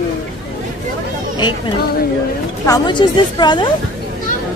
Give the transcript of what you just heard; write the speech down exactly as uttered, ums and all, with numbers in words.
एक minute. How much is this, brother?